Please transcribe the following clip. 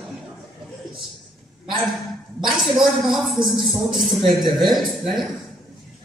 Weil manche Leute behaupten, wir sind die verrückteste Band der Welt. Naja.